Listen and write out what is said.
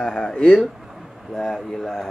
La ilaha.